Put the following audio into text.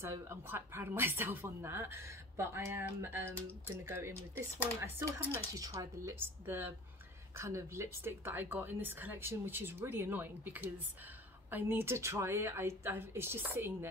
So I'm quite proud of myself on that. But I am going to go in with this one. I still haven't actually tried the kind of lipstick that I got in this collection, which is really annoying because I need to try it. It's just sitting there.